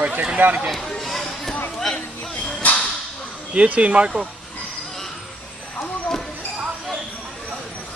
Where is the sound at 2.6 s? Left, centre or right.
Left.